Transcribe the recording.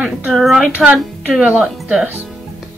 And the right hand, do it like this.